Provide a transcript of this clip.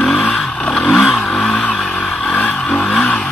(no speech)